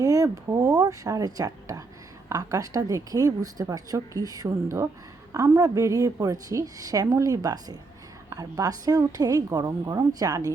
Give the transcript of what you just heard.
ভোর 4:30, আকাশটা দেখেই বুঝতে পারছো কি সুন্দর। আমরা বেরিয়ে পড়েছি শ্যামলী বাসে, আর বাসে উঠেই গরম গরম চা নিয়ে।